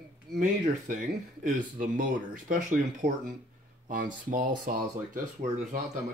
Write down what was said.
Major thing is the motor, especially important on small saws like this where there's not that much.